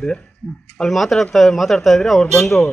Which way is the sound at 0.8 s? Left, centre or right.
Centre.